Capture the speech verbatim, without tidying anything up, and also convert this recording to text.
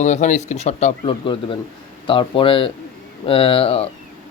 এখানে স্ক্রিনশটটা আপলোড করে দেবেন। তারপরে।